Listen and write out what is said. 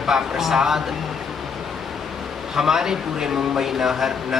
प्रसाद हमारे पूरे मुंबई नगर।